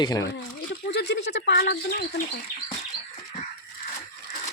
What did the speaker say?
এখানে। হ্যাঁ, এটা পুজোর জিনিস আছে, পা লাগবে না এখানে।